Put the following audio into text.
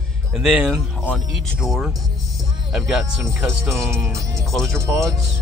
And then on each door, I've got some custom enclosure pods.